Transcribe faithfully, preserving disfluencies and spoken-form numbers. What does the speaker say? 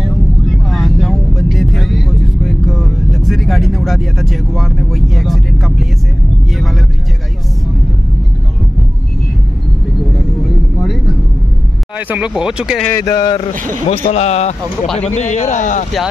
नौ बंदे थे उनको जिसको एक लग्जरी गाड़ी ने उड़ा दिया था, जगुआर ने। वही एक्सीडेंट का प्लेस है, ये वाला ब्रिज है गाइस। गाइस हम लोग पहुंच चुके हैं इधर मोस्तोला। अपने बंदे ये रहा।